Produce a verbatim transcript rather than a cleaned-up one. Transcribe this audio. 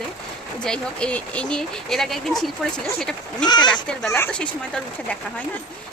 তো যাই হোক, এই নিয়ে এর আগে একদিন শিল পড়েছিল, সেটা অনেকটা রাতের বেলা, তো সেই সময় তো আর উঠে দেখা হয়নি।